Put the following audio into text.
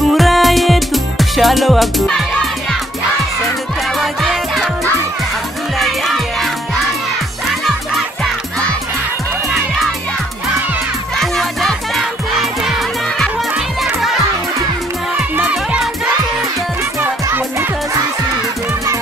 Kura yetu Shalo Abdul. Senator Wajir County Abdullahi Yahya. Wajir County.